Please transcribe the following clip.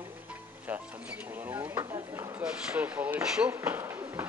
Сейчас, качество получил.